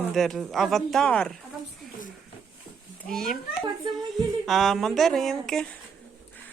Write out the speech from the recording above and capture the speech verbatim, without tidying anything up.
Аватар. Дві. А мандаринки.